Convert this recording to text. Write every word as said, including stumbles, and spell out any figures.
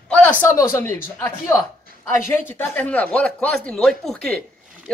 Olha só, meus amigos, aqui ó, a gente tá terminando agora quase de noite, por quê?